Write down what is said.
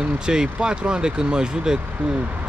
În cei 4 ani de când mă judec cu